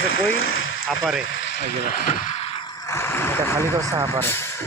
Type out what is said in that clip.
কই হাপারে, এই যে এটা খালি করছে হাপারে।